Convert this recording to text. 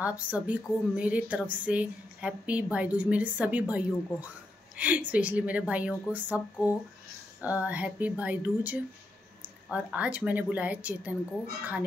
आप सभी को मेरे तरफ से हैप्पी भाई दूज, मेरे सभी भाइयों को, स्पेशली मेरे भाइयों को, सबको हैप्पी भाई दूज। और आज मैंने बुलाया चेतन को खाने।